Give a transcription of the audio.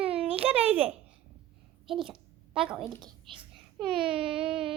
এখানে এই যে এদিকে তাকাও এদিকে।